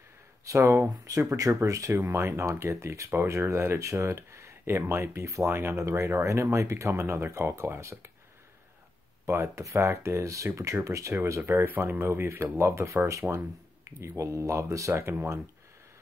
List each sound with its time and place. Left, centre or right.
0.5 s speech: right
9.2 s speech: right
11.4 s speech: right